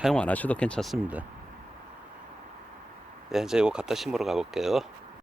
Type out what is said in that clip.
사용 안 하셔도 괜찮습니다. 예, 이제 이거 갖다 심으러 가볼게요.